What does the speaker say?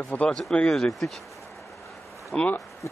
Fotoğraf çekmeye gelecektik. Ama bir